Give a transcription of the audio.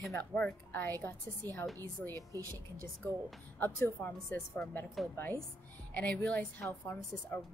Him at work, I got to see how easily a patient can just go up to a pharmacist for medical advice, and I realized how pharmacists are